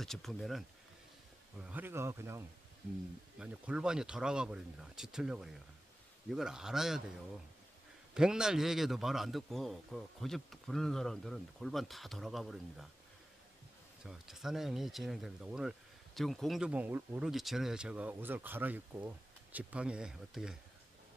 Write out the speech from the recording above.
짚으면은 허리가 그냥 많이 골반이 돌아가 버립니다. 뒤틀려 버려요. 이걸 알아야 돼요. 백날 얘기해도 말 안 듣고 그 고집 부리는 사람들은 골반 다 돌아가 버립니다. 자, 산행이 진행됩니다. 오늘 지금 공주봉 오르기 전에 제가 옷을 갈아입고 지팡이에 어떻게.